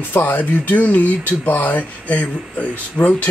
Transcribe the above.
5, you do need to buy a rotating.